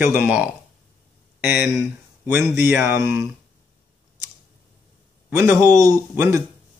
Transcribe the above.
Kill them all. And when the